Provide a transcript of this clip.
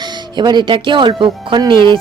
এবার এটাকে অল্পক্ষণ নেড়ে।